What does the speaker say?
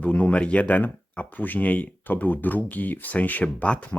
Był numer jeden, a później to był drugi w sensie Batman.